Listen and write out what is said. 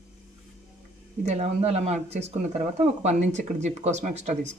ఇది ఎలా ఉందో అలా మార్క్ చేసుకున్న తర్వాత ఒక 1 ఇంచ్ ఇక్కడ జిప్ కోసం ఎక్స్ట్రా తీసుకుందాం.